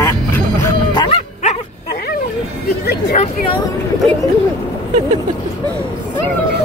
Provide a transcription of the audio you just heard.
He's like jumping all over me.